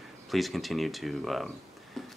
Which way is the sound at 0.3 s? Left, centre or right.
Centre.